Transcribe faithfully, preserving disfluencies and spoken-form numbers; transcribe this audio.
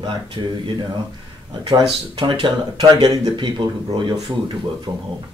Back to, you know, uh, try, try, tell, try getting the people who grow your food to work from home.